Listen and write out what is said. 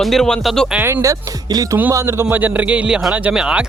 ಬಂದಿರುವಂಥದ್ದು. ಆ್ಯಂಡ್ ಇಲ್ಲಿ ತುಂಬ ಅಂದರೆ ತುಂಬ ಜನರಿಗೆ ಇಲ್ಲಿ ಹಣ ಜಮೆ.